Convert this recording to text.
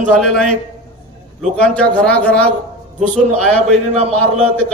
झाले नाही. लोकांच्या घराघरा घुसून आया बहिणींना मारलं ते.